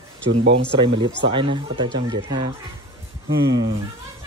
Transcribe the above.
ជូនបងស្រីមកលៀបសក់ឯណាប៉ុន្តែចង់និយាយថាហឹម។